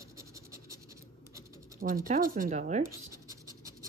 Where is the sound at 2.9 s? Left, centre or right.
Centre.